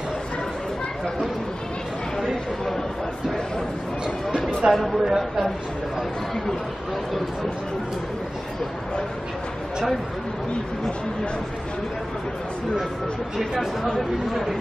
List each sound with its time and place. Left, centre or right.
4.6 s speech: right
5.0 s speech: centre
14.3 s speech: centre